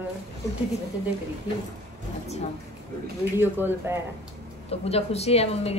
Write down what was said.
उठी थी, वैसे देख रही थी। अच्छा। वीडियो कॉल पे। तो पूजा खुशी है मम्मी?